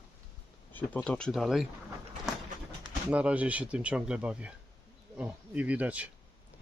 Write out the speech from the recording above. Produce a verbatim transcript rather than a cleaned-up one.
Się potoczy dalej. Na razie się tym ciągle bawię. O, i widać.